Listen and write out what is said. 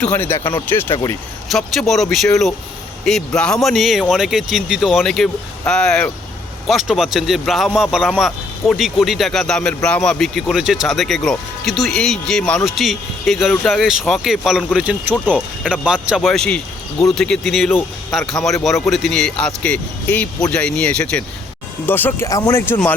একটুখানি দেখানোর চেষ্টা করি। সবচেয়ে বড় বিষয় হলো এই ব্রাহ্মা নিয়ে অনেকে চিন্তিত, অনেকে কষ্ট পাচ্ছেন যে ব্রাহ্মা ব্রাহ্মা কোটি কোটি টাকা দামের ব্রাহ্মা বিক্রি করেছে সাদেক এগ্রো, কিন্তু এই যে মানুষটি এই গরুটাকে শখে পালন করেছেন, ছোট একটা বাচ্চা বয়সী গরু থেকে তিনি এলো তার খামারে বড় করে তিনি আজকে এই পর্যায়ে নিয়ে এসেছেন। দর্শক, এমন একজন মালিক।